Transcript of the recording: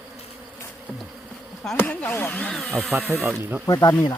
ฝาเทิงก็เอาออกนะ เอาฝาเทิงออกอีกเนาะ เพื่อตอนนี้ล่ะ